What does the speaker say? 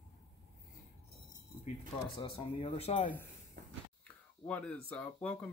Repeat the process on the other side. What is up? Welcome